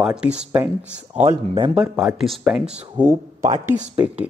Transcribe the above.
Participants, all member participants who participated.